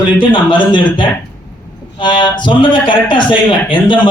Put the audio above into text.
சொல்லிட்டு நான் மருந்து எடுத்தேன். சொன்னதை கரெக்டாக செய்வேன். எந்த